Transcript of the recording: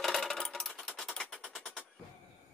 (no speech)